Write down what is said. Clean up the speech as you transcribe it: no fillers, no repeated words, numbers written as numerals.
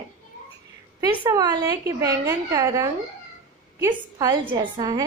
फिर सवाल है कि बैंगन का रंग किस फल जैसा है?